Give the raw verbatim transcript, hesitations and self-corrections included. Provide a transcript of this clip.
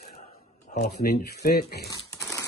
Half an inch thick.